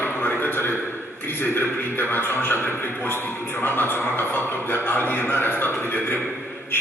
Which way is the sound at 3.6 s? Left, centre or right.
Left.